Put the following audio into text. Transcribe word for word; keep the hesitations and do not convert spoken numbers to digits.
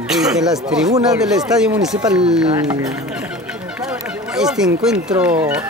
Desde las tribunas del Estadio Municipal, este encuentro.